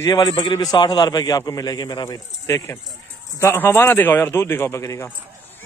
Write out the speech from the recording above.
ये वाली बकरी भी 60,000 रुपए की आपको मिलेगी मेरा भाई। देखें, हवाना दिखाओ यार, दूध दिखाओ बकरी का।